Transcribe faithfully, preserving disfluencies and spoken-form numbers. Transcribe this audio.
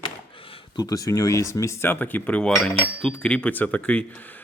Тут ось у нього є місця такі приварені. Тут кріпиться такий.